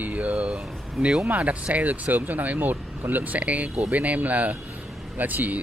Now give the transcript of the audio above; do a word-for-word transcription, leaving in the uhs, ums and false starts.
Thì uh, nếu mà đặt xe được sớm trong tháng mười một, còn lượng xe của bên em là là chỉ.